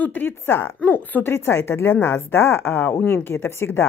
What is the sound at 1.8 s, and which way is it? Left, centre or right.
A woman's voice, left.